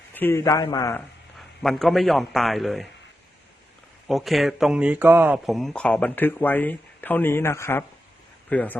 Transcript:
ที่ได้มา มันก็ไม่ยอมตายเลย โอเค ตรงนี้ก็ผมขอบันทึกไว้เท่านี้นะครับ เผื่อ